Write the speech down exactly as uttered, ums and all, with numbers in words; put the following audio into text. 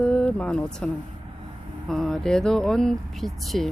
만 오천 원. 어, Red on Peach.